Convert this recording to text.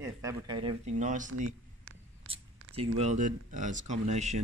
Yeah, fabricate everything nicely. TIG welded. It's a combination.